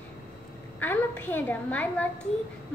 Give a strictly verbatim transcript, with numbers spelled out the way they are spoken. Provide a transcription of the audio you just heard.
I'm a panda. My lucky